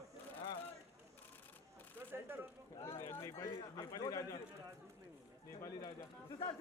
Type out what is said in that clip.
Nepali Raja, Nepali Raja.